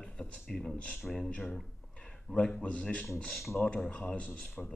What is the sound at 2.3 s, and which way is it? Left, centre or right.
Speech, left.